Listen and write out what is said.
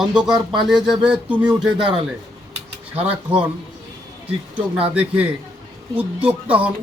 অন্ধকার পালিয়ে যাবে তুমি উঠে দাঁড়ালে। সারাক্ষণ টিকটক না দেখে উদ্যোক্তা হন।